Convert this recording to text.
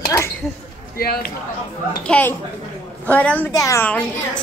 Yeah. Okay, put them down.